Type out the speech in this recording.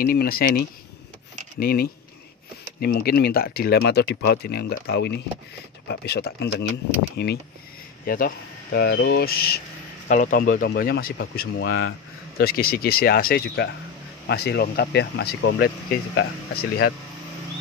Ini minusnya ini. Ini mungkin minta dilem atau dibaut ini, nggak tahu ini. Coba besok tak kencengin ini ya toh. Terus kalau tombol-tombolnya masih bagus semua. Terus kisi-kisi AC juga masih lengkap ya, masih komplit. Oke, juga kasih lihat.